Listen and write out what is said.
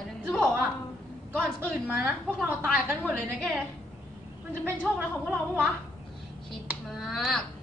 จะบอกว่าก่อนตื่นมานะ พวกเราตายกันหมดเลยนะแก มันจะเป็นโชคร้ายของพวกเราปะวะ คิดมาก